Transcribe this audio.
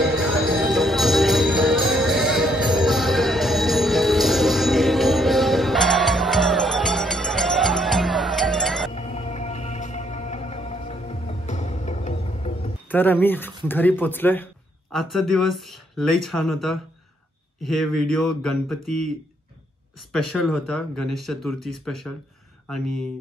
तर आम्ही घरी पोचलोय. आजचा दिवस लई छान होता. हे व्हिडिओ गणपती स्पेशल होता, गणेश चतुर्थी स्पेशल. आणि.